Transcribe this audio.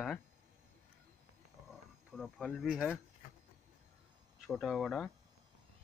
है और थोड़ा फल भी है छोटा बड़ा।